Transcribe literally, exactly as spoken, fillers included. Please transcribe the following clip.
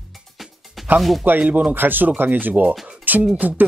한국과 일본은 갈수록 강해지고 중국 국대